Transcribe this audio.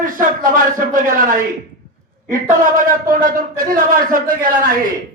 आयुष्यात लबाड शब्द गेला नाही. विठ्ठलाबाच्या तोंडातून कधी लबाड शब्द गेला नाही.